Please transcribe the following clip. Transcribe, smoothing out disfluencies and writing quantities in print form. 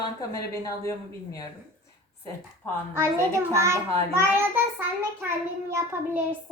An kamera beni alıyor mu bilmiyorum. Sehpanın üzerine Anneciğim kendi haline. Bu arada sen de kendini yapabilirsin.